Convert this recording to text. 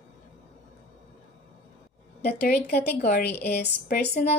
The third category is personal